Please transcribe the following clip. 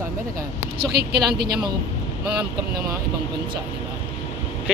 Amerika. So kailangan din niya mangamkam ng mga ibang bansa, di ba?